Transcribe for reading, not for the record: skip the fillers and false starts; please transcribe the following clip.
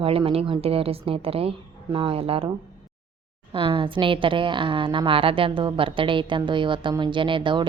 ಹೊಳ್ಳಿ ಮನೆಗೆ ಹೊಂಟಿದೇವ್ರಿ ಸ್ನೇಹಿತರೆ ನಾವು ಎಲ್ಲರೂ. ಸ್ನೇಹಿತರೆ, ನಮ್ಮ ಆರಾಧ್ಯಂದು ಬರ್ತಡೇ ಐತಂದು ಇವತ್ತು ಮುಂಜಾನೆ ದೌಡ್.